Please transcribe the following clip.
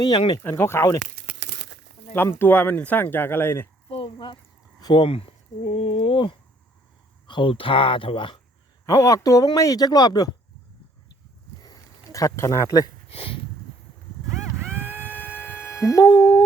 นี่ยังนี่อันขาวๆนี่ ลำตัวมันสร้างจากอะไรนี่ โฟมครับ โฟมโอ้ เขาทาเถอะวะเอาออกตัวบ้างไหมอีกจักรอบดู คักขนาดเลย บู